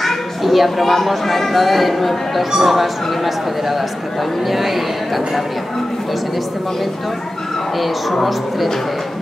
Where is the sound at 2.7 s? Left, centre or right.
Centre.